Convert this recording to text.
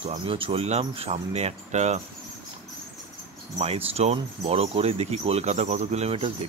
তো আমিও চললাম, সামনে একটা মাইলস্টোন বড় করে দেখি কলকাতা কত কিলোমিটার।